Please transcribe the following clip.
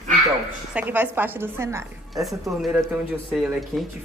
Então, isso aqui faz parte do cenário. Essa torneira, até onde eu sei, ela é quente e